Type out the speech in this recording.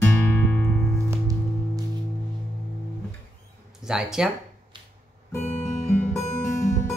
Giải chép.